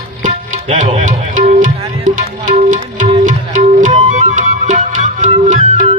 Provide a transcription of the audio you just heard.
જય હો.